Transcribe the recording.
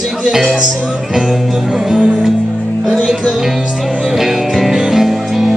He gets up in the morning and he goes to work at night.